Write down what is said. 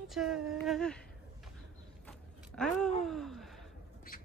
자, 아유.